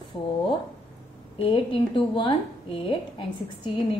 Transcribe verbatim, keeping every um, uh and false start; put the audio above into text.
four, eight into one eight and sixteen.